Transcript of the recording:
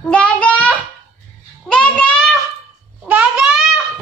Dada. Dada. Dada.